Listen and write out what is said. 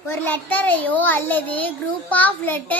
ஒரு லெட்டரையோ அல்லது group of letter.